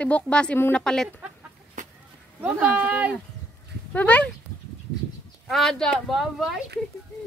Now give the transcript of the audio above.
Tibok bus imong napalit. Bye-bye. Bye-bye. Ada, bye-bye.